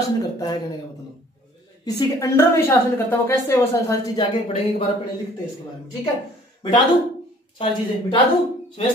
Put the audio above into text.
शासन करता है, कहने का मतलब किसी के अंडर में शासन करता है, वो कैसे, वो सारी चीजें आगे पढ़ेंगे, एक बार पढ़े लिखते हैं इसके बारे में, ठीक है। मिटा दूं सारी चीजें, मिटा दूं।